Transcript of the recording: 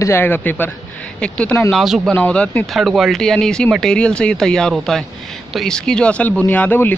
जाएगा पेपर। एक तो इतना नाजुक बना होता है, इतनी थर्ड क्वालिटी, यानी इसी मटेरियल से ही तैयार होता है। तो इसकी जो असल बुनियाद है वो।